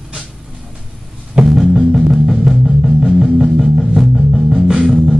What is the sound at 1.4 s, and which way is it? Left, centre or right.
Music, centre.